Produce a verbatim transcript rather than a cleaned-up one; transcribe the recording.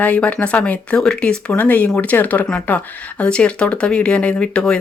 ഈ വരുന്ന സമയത്ത് ഒരു ടീസ്പൂണ് നെയ്യും കൂടി ചേർത്ത് കൊടുക്കണം കേട്ടോ. അത് ചേർത്ത് കൊടുത്ത വീഡിയോ എന്റെ കയ്യിൽ നിന്ന് വിട്ടുപോയത്.